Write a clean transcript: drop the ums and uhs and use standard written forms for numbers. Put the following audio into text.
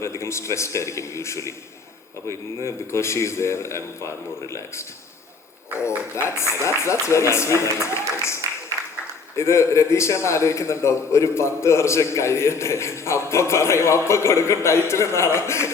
അധികം സ്ട്രെസ്ഡ് ആയിരിക്കും യൂഷ്വലി. അപ്പോൾ ഇന്ന് because she is there, I am far more relaxed. Oh, that's very sweet. ഇത് രതീഷ് ആലോചിക്കുന്നുണ്ടോ, ഒരു 10 വർഷം കഴിയട്ടെ, അപ്പൊ പറയും, അപ്പൊ കൊടുക്കും ടൈറ്റിൽ എന്നാണ്.